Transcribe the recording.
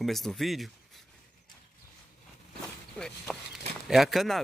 Começo do vídeo. É a cana.